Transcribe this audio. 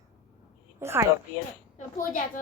นี่ใครอะ เราพูดอยากจะ